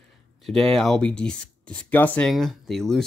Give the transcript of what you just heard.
Today I will be discussing the